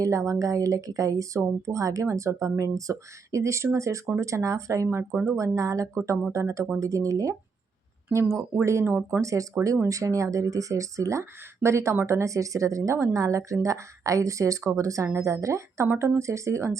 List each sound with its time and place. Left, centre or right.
0.0 s speech: right
8.1 s speech: right
9.2 s speech: right